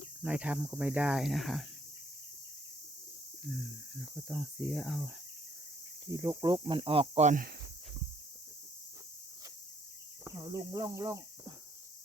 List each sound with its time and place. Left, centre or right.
0.2 s speech: centre
3.4 s speech: centre
6.1 s speech: centre; by 7.5 s right
10.2 s speech: centre